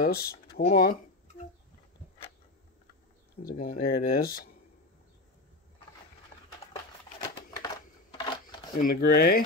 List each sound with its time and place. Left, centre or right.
0.0 s speech: left
3.4 s speech: left
7.5 s a sound: centre
8.7 s speech: left